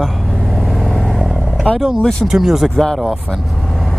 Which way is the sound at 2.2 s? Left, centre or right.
Centre.